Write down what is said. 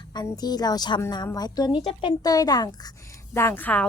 อันที่เราชำน้ำไว้ตัวนี้จะเป็นเตยด่างขาว